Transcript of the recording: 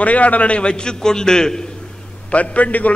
உரையாடலை வச்சுக்கொண்டு பர்பெண்டிகுலர்.